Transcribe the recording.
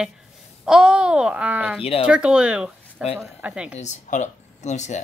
Oh, Turklew. Wait, I think. Hold up. Let me see that.